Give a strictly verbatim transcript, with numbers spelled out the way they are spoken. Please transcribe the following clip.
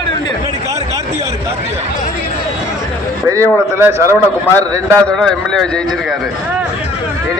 பெரியகுளத்தில் சரவணகுமார் ரெண்டாவது தடவை எம்எல்ஏ ஜெயிச்சிருக்காரு.